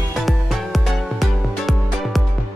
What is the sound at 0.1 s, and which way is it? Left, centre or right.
Music, centre.